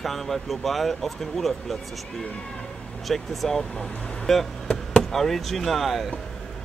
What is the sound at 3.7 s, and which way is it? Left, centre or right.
Speech, centre.